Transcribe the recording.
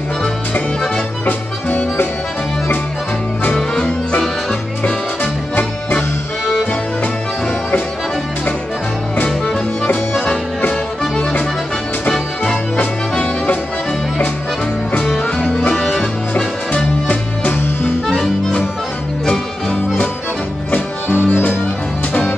(no speech)